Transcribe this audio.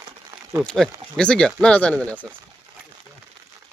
গেছে গিয়া? না না, জানে জানে, আছে আছে।